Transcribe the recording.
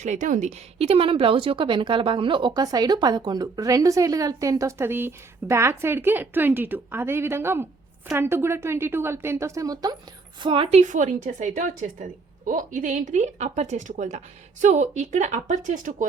అయితే ఉంది. ఇది మనం బ్లౌజ్ యొక్క వెనకాల భాగంలో ఒక సైడు 11, రెండు సైడ్లు కలిపితే ఎంత వస్తుంది? బ్యాక్ సైడ్కి 22, అదేవిధంగా ఫ్రంట్ కూడా 22 కలిపితే ఎంత వస్తుంది? మొత్తం 44 ఇంచెస్ అయితే వచ్చేస్తుంది. ఇదేంటిది? అప్పర్ చెస్ట్ కొలత. సో ఇక్కడ అప్పర్ చెస్ట్